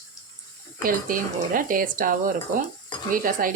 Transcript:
ஹெல்த்தியும் கூட, டேஸ்ட்டாகவும் இருக்கும். வீட்டில் சைடு.